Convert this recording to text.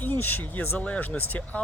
Інші є залежності.